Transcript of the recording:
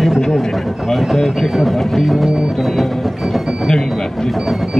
Že budou, ale to je všechno v archivu, takže nevíme.